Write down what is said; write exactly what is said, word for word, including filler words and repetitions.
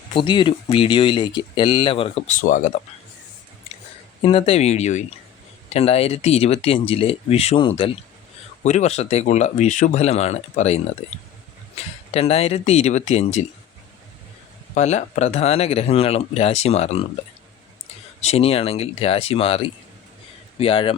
പുതിയൊരു വീഡിയോയിലേക്ക് എല്ലാവർക്കും സ്വാഗതം. ഇന്നത്തെ വീഡിയോയിൽ രണ്ടായിരത്തി ഇരുപത്തിയഞ്ചിലെ വിഷു മുതൽ ഒരു വർഷത്തേക്കുള്ള വിഷുഫലമാണ് പറയുന്നത്. രണ്ടായിരത്തി ഇരുപത്തിയഞ്ചിൽ പല പ്രധാന ഗ്രഹങ്ങളും രാശി മാറുന്നുണ്ട്. ശനിയാണെങ്കിൽ രാശി മാറി, വ്യാഴം.